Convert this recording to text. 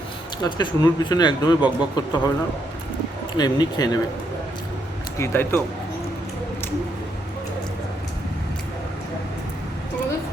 আজকে শুনুর পিছনে একদমই বকবক করতে হবে না, এমনি খেয়ে নেবে কি, তাই তো? তোমাদের।